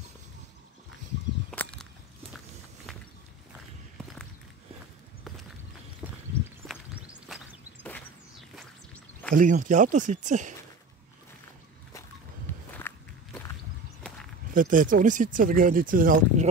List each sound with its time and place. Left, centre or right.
1.5 s a sound: centre
6.6 s walk: centre
7.2 s a sound: centre
9.3 s speech: right
12.7 s walk: centre
14.5 s speech: right